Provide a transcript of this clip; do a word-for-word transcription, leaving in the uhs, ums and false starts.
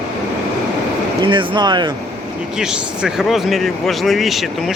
І не знаю, які ж з цих розмірів важливіші, тому